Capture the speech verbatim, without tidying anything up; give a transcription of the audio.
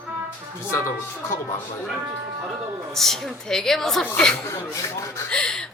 비싸다고 툭 하고 만 거야. 지금 되게 무섭게.